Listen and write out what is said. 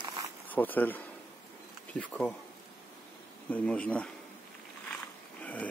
Fotel, piwko, no i można.